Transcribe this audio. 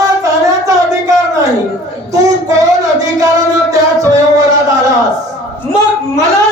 जाण्याचा अधिकार नाही. तू कोण अधिकारानं त्या स्वयंवरात आलास? मग मला.